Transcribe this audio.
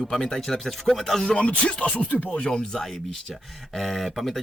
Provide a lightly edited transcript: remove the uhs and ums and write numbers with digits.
Pamiętajcie napisać w komentarzu, że mamy 306 poziom, zajebiście. Pamiętajcie.